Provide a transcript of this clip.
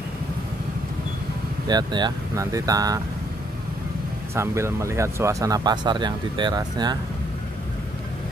Lihat ya, nanti tak sambil melihat suasana pasar yang di terasnya.